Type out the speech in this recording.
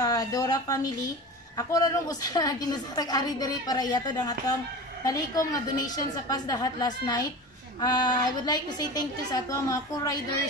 Dora family. Ako ra rong usa ginusatag ari diri para ihatod ang atong nalikom nga donation sa Pass the Hat last night. I would like to say thank you sa atong mga co-riders.